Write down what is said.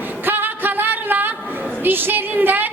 KHK'larla işlerinden.